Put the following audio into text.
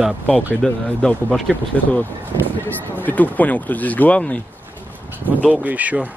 Да, палкой дал по башке, после этого петух понял, кто здесь главный, но долго еще.